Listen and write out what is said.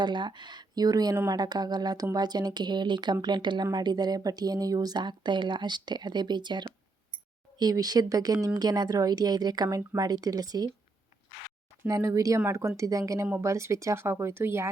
ಇವರು ಏನು ಮಾಡೋಕ್ಕಾಗಲ್ಲ. ತುಂಬ ಜನಕ್ಕೆ ಹೇಳಿ ಕಂಪ್ಲೇಂಟ್ ಎಲ್ಲ ಮಾಡಿದ್ದಾರೆ, ಬಟ್ ಏನು ಯೂಸ್ ಆಗ್ತಾಯಿಲ್ಲ ಅಷ್ಟೇ, ಅದೇ ಬೇಜಾರು. ಈ ವಿಷಯದ ಬಗ್ಗೆ ನಿಮಗೇನಾದರೂ ಐಡಿಯಾ ಇದ್ದರೆ ಕಮೆಂಟ್ ಮಾಡಿ ತಿಳಿಸಿ. ನಾನು ವೀಡಿಯೋ ಮಾಡ್ಕೊತಿದ್ದಂಗೆ mobile switch off ಆಗೋಯಿತು. ಯಾಕೆ?